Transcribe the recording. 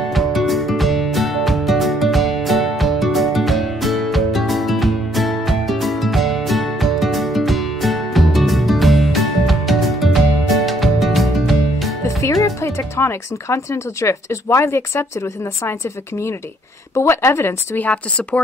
The theory of plate tectonics and continental drift is widely accepted within the scientific community, but what evidence do we have to support